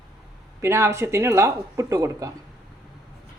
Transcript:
പിന്നെ ആവശ്യത്തിനുള്ള ഉപ്പിട്ട് കൊടുക്കാം.